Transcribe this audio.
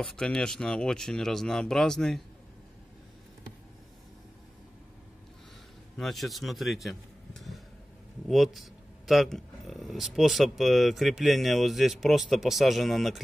Конечно, очень разнообразный. Значит, смотрите. Вот так способ крепления вот здесь просто посажена.